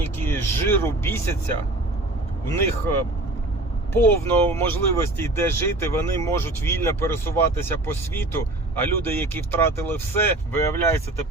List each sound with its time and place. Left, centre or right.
0.0 s speech: centre
2.5 s speech: centre